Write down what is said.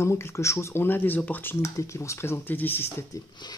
Quelque chose, on a des opportunités qui vont se présenter d'ici cet été.